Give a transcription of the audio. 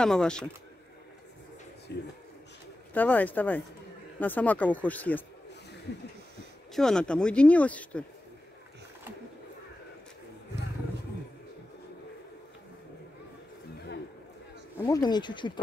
Мама ваша. Съели. Вставай, вставай. Она сама кого хочешь съест. Че она там, уединилась, что ли? А можно мне чуть-чуть?